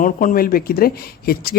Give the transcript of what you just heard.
ನೋಡ್ಕೊಂಡ್ಮೇಲೆ ಬೇಕಿದ್ದರೆ ಹೆಚ್ಚಿಗೆ.